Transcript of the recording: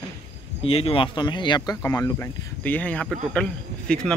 ये जो वास्तव में है ये आपका command loop line. तो ये है यहाँ पे टोटल 6 नंबर।